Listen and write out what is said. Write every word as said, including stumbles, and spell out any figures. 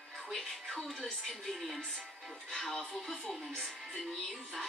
Quick, cordless convenience with powerful performance. The new Vac.